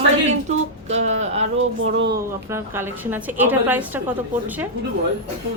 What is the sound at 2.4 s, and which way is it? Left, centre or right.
A woman's voice, centre.